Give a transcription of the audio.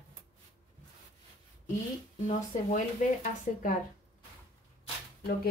Y no se vuelve a secar. Lo que